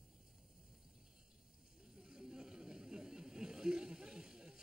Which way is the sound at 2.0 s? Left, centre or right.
Right.